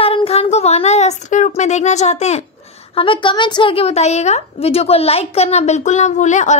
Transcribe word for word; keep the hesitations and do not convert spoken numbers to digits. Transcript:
आर्यन खान को वानर अस्त्र के रूप में देखना चाहते हैं? हमें कमेंट्स करके बताइएगा। वीडियो को लाइक करना बिल्कुल ना भूलें और।